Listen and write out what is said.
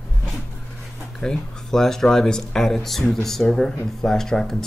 Okay, flash drive is added to the server, and flash drive